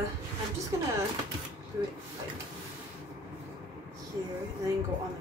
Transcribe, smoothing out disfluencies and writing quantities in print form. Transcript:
I'm just gonna do it like here and then go on the